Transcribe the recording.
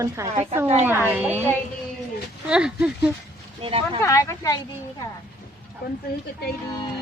คนขายก็สวย ใจดี นี่นะคะ คนขายก็ใจดีค่ะ คนซื้อก็ใจดี